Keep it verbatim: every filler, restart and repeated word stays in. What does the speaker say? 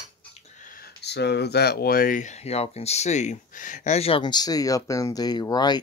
So that way y'all can see. As y'all can see up in the right